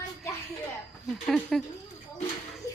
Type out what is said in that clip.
มั่นใจแบบ